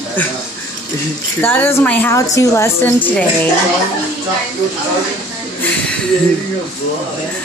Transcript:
That is my how-to lesson today.